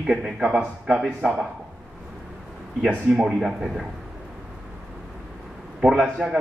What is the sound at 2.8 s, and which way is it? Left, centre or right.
Speech, centre.